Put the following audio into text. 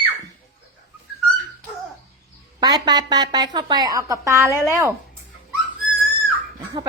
ไปไปไปไปเข้าไปเอากับตาเร็วๆเข้าไป